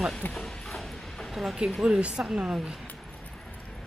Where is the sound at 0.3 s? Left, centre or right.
Centre.